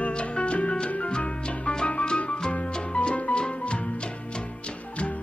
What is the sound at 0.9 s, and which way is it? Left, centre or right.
Organ, left.